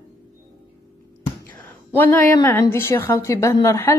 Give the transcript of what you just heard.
وانايا ما عنديش يا خاوتي باه نرحل.